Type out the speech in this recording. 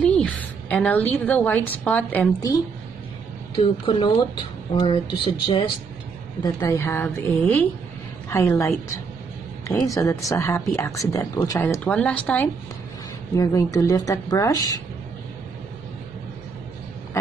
Leaf. And I'll leave the white spot empty to connote or to suggest that I have a highlight. Okay, so that's a happy accident. We'll try that one last time. You're going to lift that brush.